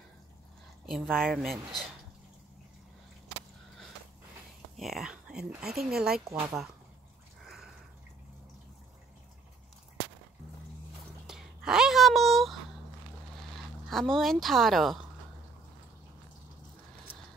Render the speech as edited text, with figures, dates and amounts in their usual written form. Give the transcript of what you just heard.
Environment. Yeah, and I think they like guava. Hi, Hamu. Hamu and Taro.